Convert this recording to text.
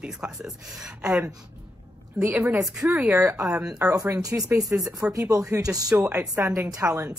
These classes. The Inverness Courier are offering 2 spaces for people who just show outstanding talent.